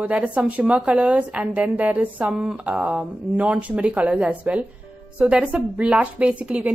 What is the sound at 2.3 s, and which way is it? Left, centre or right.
A woman's voice, centre.